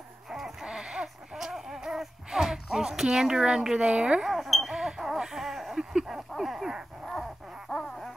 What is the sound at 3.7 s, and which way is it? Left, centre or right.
Speech, right.